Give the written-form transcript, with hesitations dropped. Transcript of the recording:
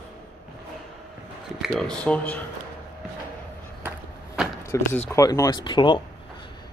Quickly on site. So this is quite a nice plot.